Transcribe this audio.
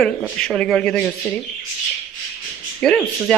Bakın şöyle gölgede göstereyim. Görüyor musunuz? Yani